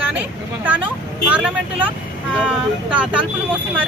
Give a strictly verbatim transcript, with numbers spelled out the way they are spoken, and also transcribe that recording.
కానీ తను పార్లమెంటులో ఆ, త- తలుపులు మూసి మరి.